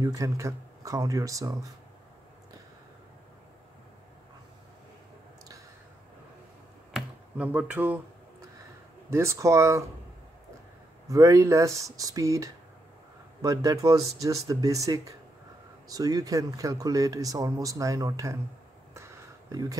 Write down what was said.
You can count yourself. Number two, this coil, very less speed, but that was just the basic, so you can calculate it's almost 9 or 10. You